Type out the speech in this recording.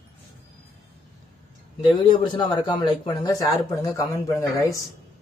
இந்த வீடியோ பிடிச்சுன்னா மறக்காம லைக் பண்ணுங்க, ஷேர் பண்ணுங்க, கமெண்ட் பண்ணுங்க கைஸ்.